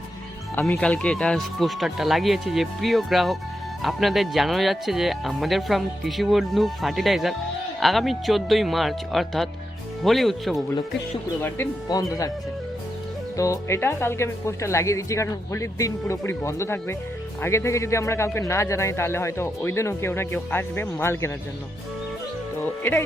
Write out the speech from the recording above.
আমি কালকে এটা পোস্টারটা লাগিয়েছি যে প্রিয় গ্রাহক, আপনাদের জানানো যাচ্ছে যে আমাদের ফার্ম কৃষিবন্ধু ফার্টিলাইজার আগামী 14ই মার্চ অর্থাৎ হোলি উৎসব উপলক্ষে শুক্রবার দিন বন্ধ থাকছে। তো এটা কালকে আমি পোস্টার লাগিয়ে দিচ্ছি, কারণ হোলির দিন পুরোপুরি বন্ধ থাকবে। আগে থেকে যদি আমরা কাউকে না জানাই তাহলে হয়তো ওই দিনও কেউ না কেউ আসবে মাল কেনার জন্য। তো এটাই।